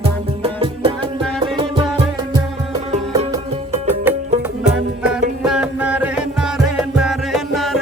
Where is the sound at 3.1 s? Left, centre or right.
Centre.